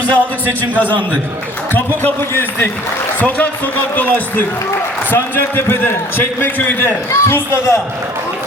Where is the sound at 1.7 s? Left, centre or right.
Left.